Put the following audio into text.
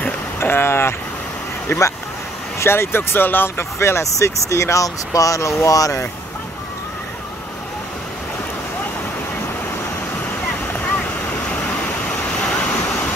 Shelly took so long to fill a 16-ounce bottle of water.